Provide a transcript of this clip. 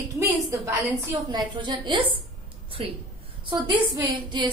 It means the valency of nitrogen is 3. So this way, dear